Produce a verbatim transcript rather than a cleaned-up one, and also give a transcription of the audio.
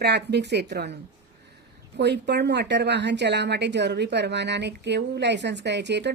પ્રાથમિક ક્ષેત્રનું. કોઈ પણ મોટર વાહન ચલાવવા માટે જરૂરી પરવાનાને કેવું લાયસન્સ કહે છે? તો.